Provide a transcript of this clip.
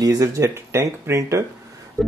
LaserJet tank printer.